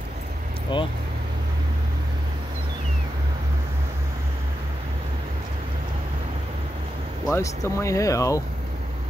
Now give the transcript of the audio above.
Ó. Quase tamanho real.